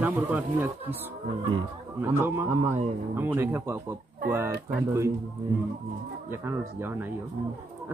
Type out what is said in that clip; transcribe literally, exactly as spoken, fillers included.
Kitambo ulikuwa unatumia kisu. Mm. Unachoma ama eh, ama unawekea kwa kwa kwa kijiko hivi. Candle hivi, mm, mm. Ya kando sijaona hiyo. Mm.